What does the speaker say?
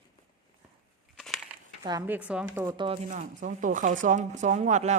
ตามเลขสองตัวต่อพี่น้องสองตัวเขาสองงวดแล้ว